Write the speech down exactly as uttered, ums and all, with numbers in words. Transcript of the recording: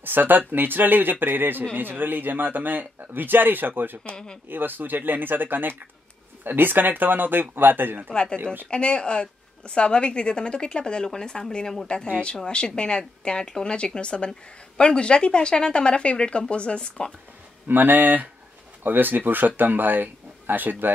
સતત નેચરલી જે પ્રેરે છે, નેચરલી જેમાં તમે વિચારી શકો છો, એ વસ્તુ છે. એટલે એની સાથે કનેક્ટ ડિસ્કનેક્ટ થવાનો કોઈ વાત જ નથી. વાત જ નથી. અને સ્વાભાવિક રીતે તમે તો કેટલા બધા લોકોને સાંભળીને મોટા થયા છો, આશિતભાઈના ત્યાં આટલો નજીકનો સંબંધ, પણ ગુજરાતી ભાષાના તમારા ફેવરેટ કમ્પોઝર્સ કોણ? મને ઓબ્વિયસલી પુરુષોત્તમભાઈ, આશિતભાઈ.